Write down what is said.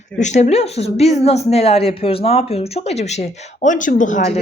Düşünebiliyor musunuz? Biz nasıl neler yapıyoruz, ne yapıyoruz? Bu çok acı bir şey. Onun için bu hale.